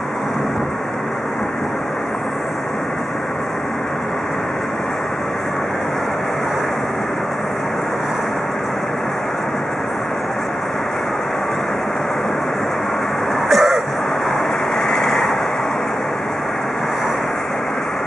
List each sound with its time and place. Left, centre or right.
13.5 s vehicle: centre
14.9 s vehicle: centre